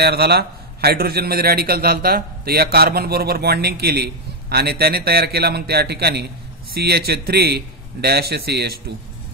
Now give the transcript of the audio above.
तयार झाला. हायड्रोजन मध्ये रॅडिकल झालता, तर या कार्बन बरोबर बॉन्डिंग केली आणि त्याने तयार केला मग त्या ठिकाणी CH3 dash CH2.